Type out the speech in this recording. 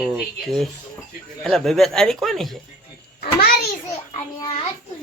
Okay, એટલે ભાઈ, તારી કોની છે? અમારી છે અને આ.